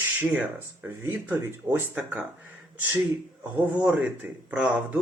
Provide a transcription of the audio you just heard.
Ще раз, відповідь ось така. Чи говорити правду?